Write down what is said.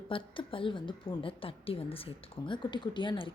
10 பல் வந்து பூண்டை தட்டி வந்து சேர்த்துக்கோங்க. குட்டி குட்டியாக நறுக்கி.